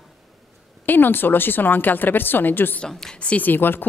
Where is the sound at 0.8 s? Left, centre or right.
Left.